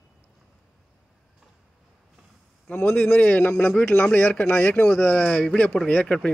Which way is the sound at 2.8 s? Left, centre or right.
Left.